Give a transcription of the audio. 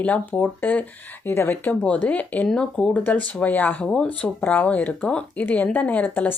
போட்டு இதை வைக்கும்போது இன்னும் கூடுதல் சுவையாகவும் சூப்பராகவும் இருக்கும். இது எந்த நேரத்தில்